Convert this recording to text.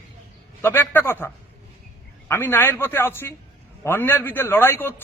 তবে একটা কথা, আমি ন্যায়ের পথে আছি, অন্যায়ের বিরুদ্ধে লড়াই করছি।